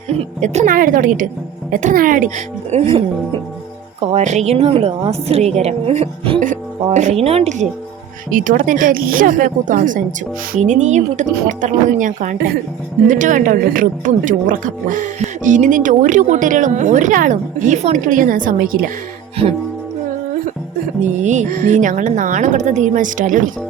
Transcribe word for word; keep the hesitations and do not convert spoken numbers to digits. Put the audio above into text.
എത്ര നാളാടി തുടങ്ങിയിട്ട്? എത്ര നാളാടി? കരയണുള്ളൂ ആശ്രീകരം കരയണോണ്ടില്ലേ? ഇതോടെ നിന്റെ എല്ലാ പേക്കൂത്തും അവസാനിച്ചു. ഇനി നീ ഈ വീട്ടിൽ നിന്ന് പുറത്തിറങ്ങണമെന്ന് ഞാൻ കാണട്ടെ. എന്നിട്ട് വേണ്ടല്ലോ ട്രിപ്പും ടൂറൊക്കെ പോവാൻ. ഇനി നിന്റെ ഒരു കൂട്ടുകാരികളും ഒരാളും ഈ ഫോണിൽ വിളിക്കാൻ ഞാൻ സമ്മതിക്കില്ല. ഹും. നീ നീ ഞങ്ങളുടെ നാണം കെടുത്താൻ തീരുമാനിച്ചിട്ടല്ലോടി.